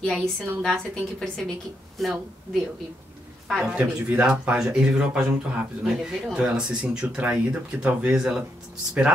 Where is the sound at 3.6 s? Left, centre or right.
Centre.